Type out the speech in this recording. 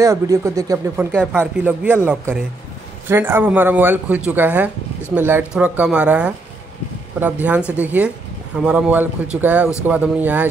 और वीडियो को देख के अपने फ़ोन का FRP lock भी अनलॉक करें। फ्रेंड, अब हमारा मोबाइल खुल चुका है। इसमें लाइट थोड़ा कम आ रहा है, पर आप ध्यान से देखिए, हमारा मोबाइल खुल चुका है। उसके बाद हम यहाँ।